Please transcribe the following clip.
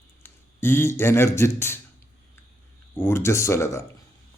E എനർജിറ്റ്, ഊർജസ്വലത.